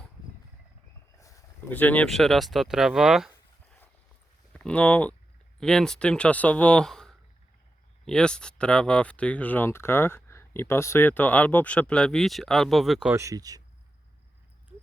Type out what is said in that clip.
Gdzie nie przerasta trawa. No więc tymczasowo jest trawa w tych rządkach i pasuje to albo przeplewić, albo wykosić.